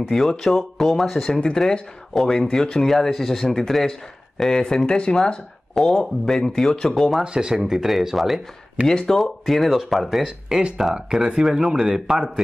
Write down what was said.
28,63 o 28 unidades y 63 centésimas o 28,63, ¿vale? Y esto tiene dos partes. Esta, que recibe el nombre de parte